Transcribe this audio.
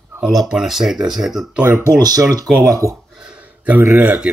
Alapaine 77. Toi pulssi on nyt kova, kun kävin röökillä.